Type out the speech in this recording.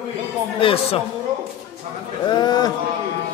Esa.